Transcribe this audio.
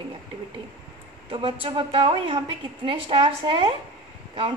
Activity. तो बच्चों बताओ यहाँ पे कितने स्टार्स है? काउंट।